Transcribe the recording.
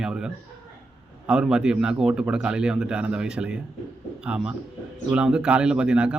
அவர்கள். அவரும் பார்த்தி எப்படின்னாக்கா ஓட்டு போட காலையிலே வந்துட்டார் அந்த வயசுலேயே. ஆமாம், இவெல்லாம் வந்து காலையில் பார்த்தீங்கன்னாக்கா.